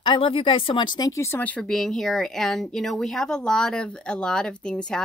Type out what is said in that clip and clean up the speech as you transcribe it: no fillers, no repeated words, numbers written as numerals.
I love you guys so much. Thank you so much for being here. And, you know, we have a lot of things happening.